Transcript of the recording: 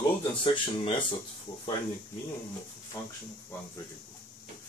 Golden section method for finding minimum of a function of one variable.